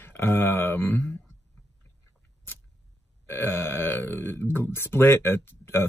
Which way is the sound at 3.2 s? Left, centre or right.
Left.